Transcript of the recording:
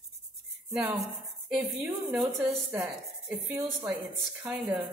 Now, if you notice that it feels like it's kind of